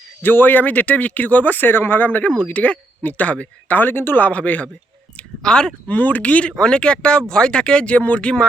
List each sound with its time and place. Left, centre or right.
0.2 s speech: left
4.3 s speech: left
5.4 s speech: centre
5.9 s speech: left